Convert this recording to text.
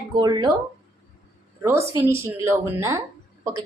గోల్డ్లో రోజ్ ఫినిషింగ్లో ఉన్న ఒక.